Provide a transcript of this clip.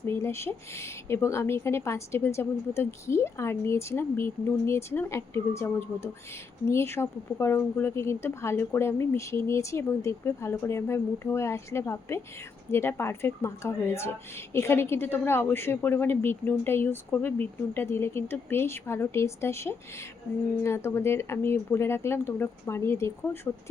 Smell আসে। এবং আমি এখানে 5 টেবিল চামচ মতো ঘি আর নিয়েছিলাম বিট নুন নিয়েছিলাম 1 টেবিল চামচ মতো। নিয়ে সব উপকরণগুলোকে কিন্তু ভালো করে আমি মিশিয়ে নিয়েছি এবং দেখবে ভালো করে এরমভাবে মুঠো হয়ে আসলে ভাববে যেটা পারফেক্ট মাখা হয়েছে। এখানে কিন্তু তোমরা অবশ্যই পরিমাণে বিট নুনটা ইউজ করবে। বিট নুনটা দিলে কিন্তু বেশ ভালো টেস্ট আসে। তোমাদের আমি বলে রাখলাম, তোমরা বানিয়ে দেখো সত্যি।